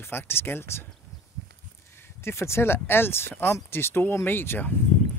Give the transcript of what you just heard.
Faktisk alt. De fortæller alt om de store medier.